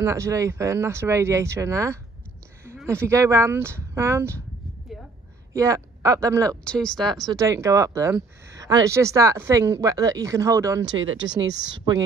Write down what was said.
And that should open. That's a radiator in there. If you go round, round. Yeah. Yeah, up them little two steps, so don't go up them. And it's just that thing that you can hold on to that just needs swinging.